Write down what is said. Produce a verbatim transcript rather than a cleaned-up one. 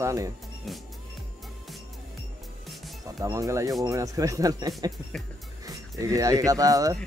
අවසානය. සදාමංගල අයියා කොහොම වෙනස් කරයිද දන්නේ නැහැ. ඒක එයාගේ කතාව.